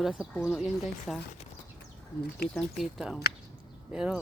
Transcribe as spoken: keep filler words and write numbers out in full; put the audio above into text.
Wala sa puno yan guys ha. Hmm, kitang kita oh. Pero